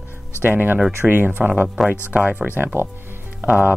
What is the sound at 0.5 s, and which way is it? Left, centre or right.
Speech, right.